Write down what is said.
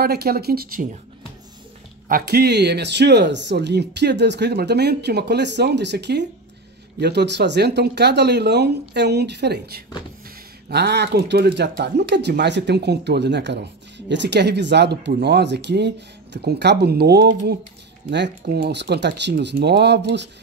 Daquela que a gente tinha. Aqui, MSX, Olimpíadas, Corrida, mas também tinha uma coleção desse aqui. E eu tô desfazendo, então cada leilão é um diferente. Ah, controle de Atari. Nunca é demais você ter um controle, né, Carol? Esse aqui é revisado por nós aqui, com cabo novo, né, com os contatinhos novos.